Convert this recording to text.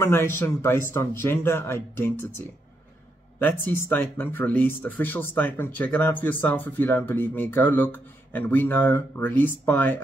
Discrimination based on gender identity. That's his statement, released, official statement. Check it out for yourself if you don't believe me. Go look. And we know, released by